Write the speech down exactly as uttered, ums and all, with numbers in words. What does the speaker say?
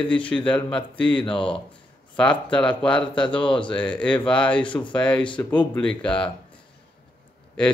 Del mattino, fatta la quarta dose e vai su Face pubblica. E